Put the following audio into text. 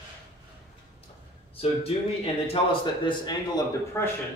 So do we, and they tell us that this angle of depression